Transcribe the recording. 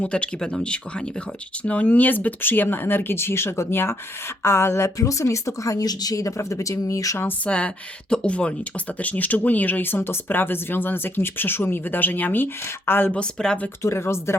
Smuteczki będą dziś, kochani, wychodzić. No niezbyt przyjemna energia dzisiejszego dnia, ale plusem jest to, kochani, że dzisiaj naprawdę będziemy mieli szansę to uwolnić ostatecznie, szczególnie jeżeli są to sprawy związane z jakimiś przeszłymi wydarzeniami albo sprawy, które rozdrapujemy.